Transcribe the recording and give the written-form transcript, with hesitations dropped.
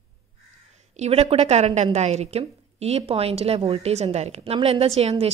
ഇവിടെ കൂടെ കറണ്ട് എന്തായിരിക്കും, ഈ പോയിന്റിലെ വോൾട്ടേജ് എന്തായിരിക്കും? നമ്മൾ എന്താ ചെയ്യാൻ?